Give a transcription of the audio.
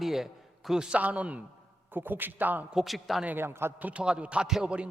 그 쌓아놓은 그 곡식단에 그냥 붙어가지고 다 태워버린.